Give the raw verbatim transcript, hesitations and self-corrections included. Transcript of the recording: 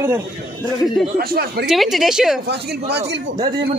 చూపించు జషు.